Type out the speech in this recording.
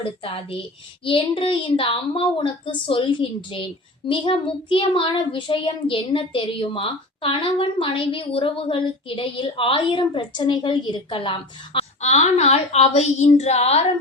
படுத்தாதே என்று இந்த அம்மா உனக்கு சொல்கின்றேன். மிக முக்கியமான விஷயம் என்ன தெரியுமா? கணவன் மனைவி உறவுகளுக்கிடையில் 1000 பிரச்சனைகள் இருக்கலாம். ஆனால் அவை இன்று.